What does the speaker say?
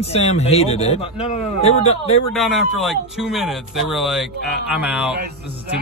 Sam hated it. No. They were done after like 2 minutes. They were like, I'm out. This is too